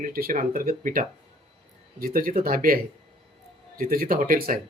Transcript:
Police station अंतर्गत पिठा जिथं जिथं धाबे आहेत, जिथं जिथं हॉटेल्स आहेत.